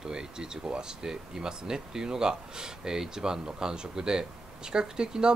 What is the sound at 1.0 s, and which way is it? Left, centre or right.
Speech, centre.